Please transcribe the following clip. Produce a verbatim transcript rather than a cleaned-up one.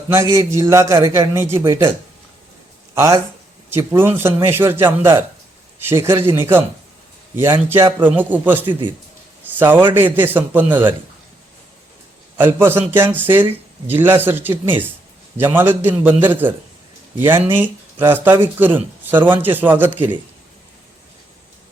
रत्नागिरी जिल्हा कार्यकारिणीची बैठक आज चिपळूण संगमेश्वरचे आमदार शेखरजी निकम यांच्या प्रमुख उपस्थितीत सावर्डे येथे संपन्न झाली. अल्पसंख्याक सेल जिल्हा सरचिटणीस जमालुद्दीन बंदरकर यांनी प्रास्ताविक करून सर्वांचे स्वागत केले.